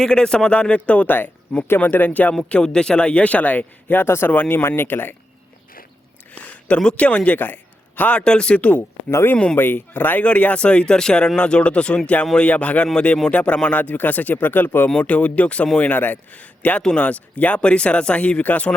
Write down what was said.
सगळीकडे समाधान व्यक्त होत आहे. मुख्यमंत्र्यांच्या मुख्य उद्देशाला यश आलं आहे, हे आता सर्वांनी मान्य केलं आहे. तर मुख्य म्हणजे काय, हा अटल सेतू नवी मुंबई, रायगड यासह इतर शहरांना जोडत असून त्यामुळे या भागांमध्ये मोठ्या प्रमाणात विकासाचे प्रकल्प, मोठे उद्योग समूह येणार आहेत. त्यातूनच या परिसराचाही विकास होणार.